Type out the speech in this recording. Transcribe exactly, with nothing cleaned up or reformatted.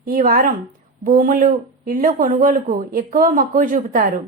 ఈ వారం భూములు, ఇళ్లు కొనుగోలుకు ఎక్కువ మక్కువ చూపుతారు.